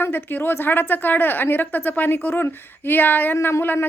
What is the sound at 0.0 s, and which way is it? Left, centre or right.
A woman's voice, left.